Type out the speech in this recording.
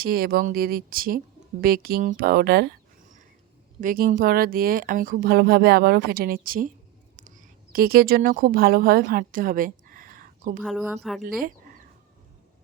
এবং দিয়ে দিচ্ছি baking powder. Baking powder দিয়ে আমি খুব ভালোভাবে আবারও ফেটে নিচ্ছি। কেকের জন্য খুব ভালোভাবে ফাটতে হবে। খুব ভালোভাবে ফাটলে।